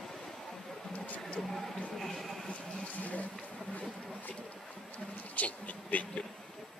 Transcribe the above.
ចេញតិចតិច។